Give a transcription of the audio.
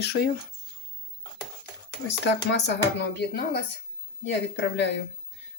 Ось так маса гарно об'єдналась. Я відправляю.